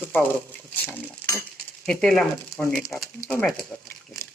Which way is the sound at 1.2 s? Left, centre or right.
Left.